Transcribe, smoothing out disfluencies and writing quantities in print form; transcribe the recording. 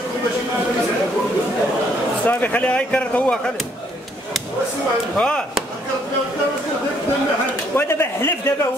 صافي خليها يكرر هو، خلي. ودابا حلف دابا.